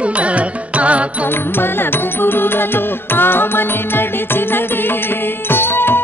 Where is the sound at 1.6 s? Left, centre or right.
Left.